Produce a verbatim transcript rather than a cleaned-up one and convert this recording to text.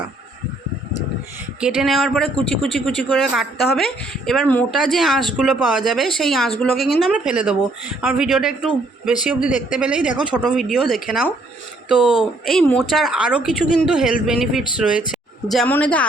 কেটে নেওয়ার পরে কুচি কুচি কুচি করে কাটতে হবে। এবার মোটা যে আঁশগুলো পাওয়া যাবে সেই আঁশগুলোকে কিন্তু আমরা ফেলে দেবো। আমার ভিডিওটা একটু বেশি অবধি দেখতে পেলেই দেখো, ছোটো ভিডিও দেখে নাও। তো এই মোচার আরও কিছু কিন্তু হেলথ বেনিফিটস রয়েছে, যেমন এতে।